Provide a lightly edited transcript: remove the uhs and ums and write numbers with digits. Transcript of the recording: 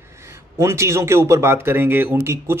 उन चीज़ों के ऊपर बात करेंगे, उनकी कुछ।